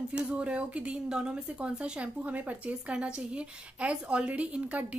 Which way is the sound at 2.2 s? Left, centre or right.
Right.